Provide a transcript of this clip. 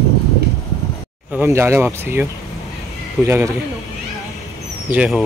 अब हम जा रहे हैं वापसी की ओर पूजा करके। जय हो।